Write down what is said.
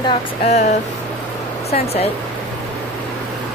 Docks of Sunset.